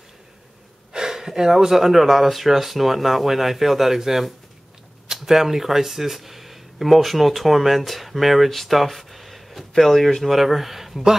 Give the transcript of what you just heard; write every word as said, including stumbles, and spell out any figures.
And I was under a lot of stress and whatnot when I failed that exam. Family crisis, emotional torment, marriage stuff, failures and whatever. But